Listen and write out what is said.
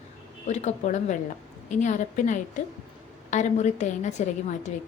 ഒരു കപ്പോളം വെള്ളം. ഇനി അരപ്പിനായിട്ട് അരമുറി തേങ്ങ ചിരകി മാറ്റി വെക്കുക.